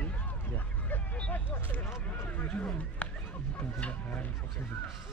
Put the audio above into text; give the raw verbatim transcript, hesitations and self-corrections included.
Yeah. Would you mind looking into that bag?